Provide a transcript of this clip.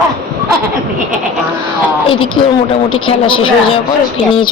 এদিকে ওর মোটামুটি খেলা শেষ হয়ে যাওয়ার পর ওকে নিয়ে।